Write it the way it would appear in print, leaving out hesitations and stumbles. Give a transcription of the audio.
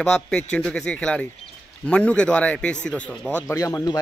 जवाब पे चिंटू केसी के खिलाड़ी मन्नू के द्वारा है पेश थी दोस्तों। बहुत बढ़िया मन्नू भाई।